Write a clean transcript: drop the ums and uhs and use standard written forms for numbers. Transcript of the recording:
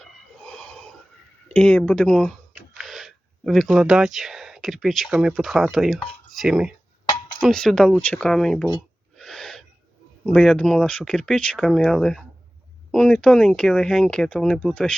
І будемо викладати кирпичиками під хатою цими. Ну, сюди лучше камінь був. Бо я думала, що кирпичиками, але вони тоненькі, легенькі, то вони будуть весь.